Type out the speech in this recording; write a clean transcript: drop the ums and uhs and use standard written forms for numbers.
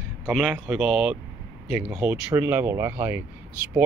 咁咧佢個型號 trim level 咧係 Sport。